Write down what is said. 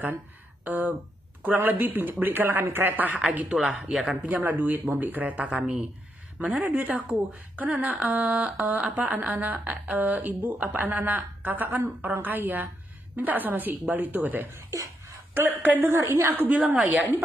Kan kurang lebih belikanlah kami kereta gitulah ya kan, pinjamlah duit mau beli kereta kami. Mana ada duit aku? Kan anak apa anak-anak ibu apa anak-anak kakak kan orang kaya. Minta sama si Iqbal itu katanya. Kalian dengar ini aku bilang lah ya, ini.